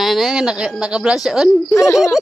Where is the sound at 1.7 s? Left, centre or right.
Left.